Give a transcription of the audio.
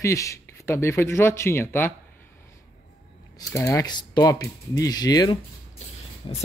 Fish, que também foi do Jotinha, tá? Os caiaques top, ligeiro.